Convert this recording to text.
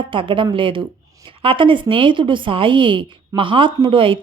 తగ్గడం లేదు. అతని స్నేహితుడు సాయి మహాత్ముడు.